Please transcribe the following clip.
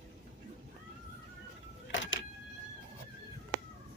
(no speech)